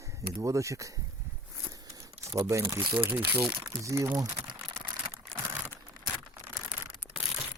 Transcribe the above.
Відводочок. Слабенький теж йшов зиму.